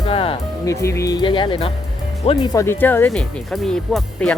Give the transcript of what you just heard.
ก็มีทีวีเยอะแยะเลยเนาะโอ้ยมีเฟอร์นิเจอร์ด้วยนี่นี่เขามีพวกเตียง